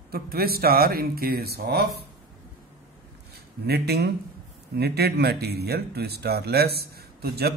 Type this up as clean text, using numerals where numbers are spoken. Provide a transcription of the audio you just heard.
तो twist are in case of knitted material, twist are less. तो जब